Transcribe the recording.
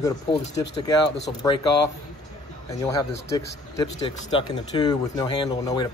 Go to pull this dipstick out, this will break off, and you'll have this dipstick stuck in the tube with no handle, no way to